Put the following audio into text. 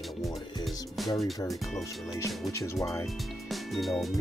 The water is very, very close relation, which is why, you know,